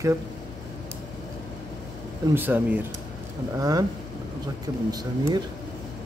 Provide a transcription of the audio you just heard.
المسامير. الآن نركب المسامير.